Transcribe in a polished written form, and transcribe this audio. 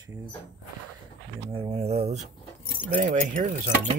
Get another one of those. But anyway, here's our main.